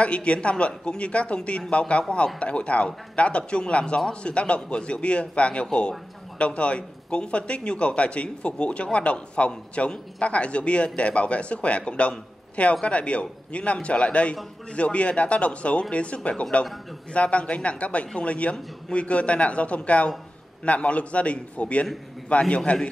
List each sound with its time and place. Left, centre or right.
0.0 s a man's voice: left